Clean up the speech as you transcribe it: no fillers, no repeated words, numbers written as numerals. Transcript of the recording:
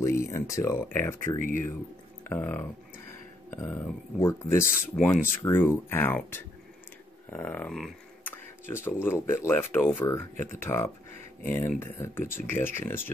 Until after you work this one screw out. Just a little bit left over at the top, and a good suggestion is just